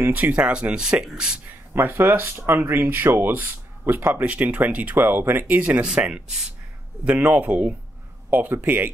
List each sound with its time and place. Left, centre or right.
0.1 s speech: centre
1.4 s speech: right